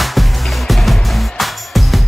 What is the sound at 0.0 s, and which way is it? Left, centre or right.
Music, centre.